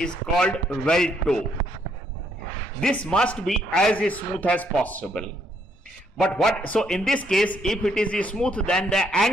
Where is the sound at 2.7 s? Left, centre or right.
Centre.